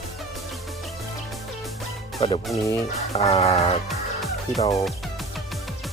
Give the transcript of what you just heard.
ก็เดี๋ยวพรุ่งนี้ ที่เรา